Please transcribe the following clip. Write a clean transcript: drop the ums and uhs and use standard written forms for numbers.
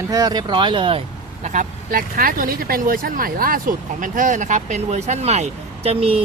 Panther เรียบร้อยเลยนะครับ rack ท้ายตัวนี้จะเป็นเวอร์ชันใหม่ล่าสุดของ Panther นะครับ เป็นเวอร์ชันใหม่จะมี